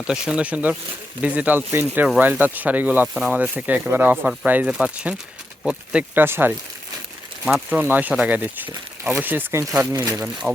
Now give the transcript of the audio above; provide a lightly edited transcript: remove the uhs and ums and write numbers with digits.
এত সুন্দর সুন্দর ডিজিটাল প্রিন্টের রয়্যাল টাচ শাড়িগুলো আপনারা আমাদের থেকে একেবারে অফার প্রাইসে পাচ্ছেন। প্রত্যেকটা শাড়ি মাত্র 900 টাকায় দিচ্ছে। অবশ্যই স্ক্রিনশট নিয়ে নেবেন।